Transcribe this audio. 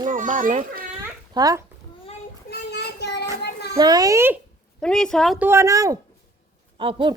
นอกบ้านนะ คะ ไหน มันมีสองตัวนึง เอาพูด